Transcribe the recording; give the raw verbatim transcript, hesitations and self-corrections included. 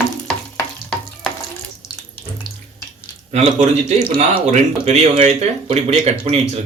நல்லா பொரிஞ்சிட்டு இப்போ நான் ஒரு ரெண்டு பெரிய வெங்காயத்தை பொடி பொடியாக கட் பண்ணி வச்சுருக்கேன்.